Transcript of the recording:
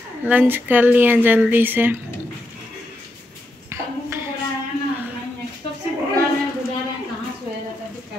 Lunch कर लिए जल्दी से।